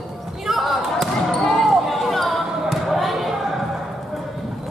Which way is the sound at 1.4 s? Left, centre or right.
Centre.